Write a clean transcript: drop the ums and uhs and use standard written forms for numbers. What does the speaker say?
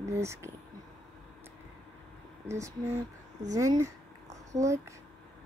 This game, this map, then click.